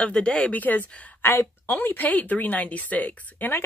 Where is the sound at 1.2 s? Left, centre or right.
Left.